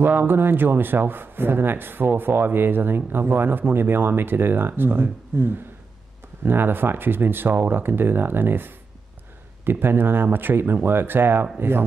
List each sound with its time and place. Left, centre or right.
0.0 s speech: right